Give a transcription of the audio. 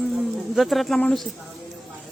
जत्रातला माणूस आहे.